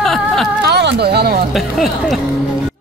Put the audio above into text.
하나만 더해, 하나만.